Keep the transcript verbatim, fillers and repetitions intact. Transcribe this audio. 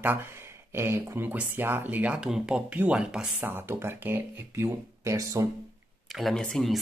È comunque sia legato un po' più al passato, perché è più verso la mia sinistra.